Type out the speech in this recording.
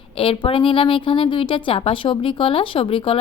এরপরে নিলাম এখানে দুইটা চাপা সবরি কলা। সবরি কলা।